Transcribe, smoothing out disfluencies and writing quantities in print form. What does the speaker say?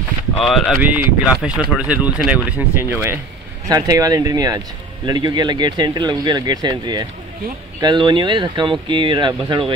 और अभी ग्राफेस्ट में थोड़े से rules and regulation change हो गए हैं। 6:30 के बाद एंट्री नहीं है आज। लड़कियों की अलग गेट से एंट्री, लड़कों की अलग गेट से एंट्री है। क्यों? कल वो नहीं हो गई धक्का मुक्की भसड़ हो गई।